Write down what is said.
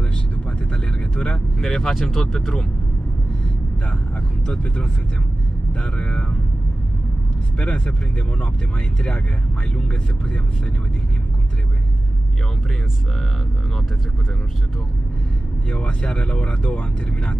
Și după atâta alergătură. Ne refacem tot pe drum. Da, acum tot pe drum suntem, dar sperăm să prindem o noapte mai întreagă, mai lungă, să putem să ne odihnim cum trebuie. Eu am prins noaptea trecută, nu știu tu. Eu aseară la ora 2 am terminat.